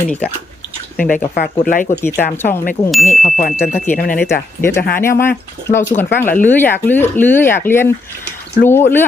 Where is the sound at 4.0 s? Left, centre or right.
Left.